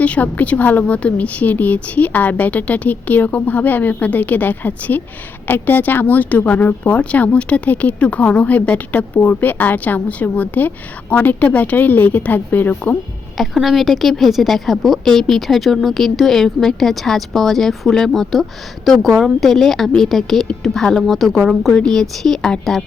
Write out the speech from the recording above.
সব কিছু ভালো মতো মিশিয়ে নিয়েছি। আর ব্যাটারটা ঠিক কীরকম হবে আমি আপনাদেরকে দেখাচ্ছি। একটা চামচ ডুবানোর পর চামচটা থেকে একটু ঘন হয়ে ব্যাটারটা পড়বে আর চামচের মধ্যে অনেকটা ব্যাটারি লেগে থাকবে এরকম। এখন আমি এটাকে ভেজে দেখাবো। এই পিঠার জন্য কিন্তু এরকম একটা ছাঁচ পাওয়া যায় ফুলের মতো। তো গরম তেলে আমি এটাকে একটু ভালো মতো গরম করে নিয়েছি আর তারপর।